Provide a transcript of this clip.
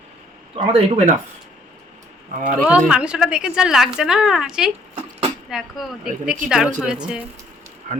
তো আমাদের এটুকু এনাফ। আর এখানে ও মাংসটা দেখে যা লাগছে না, সেই দেখো দেখতে কি দারুণ হয়েছে।